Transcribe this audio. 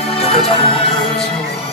Так откуда взяла?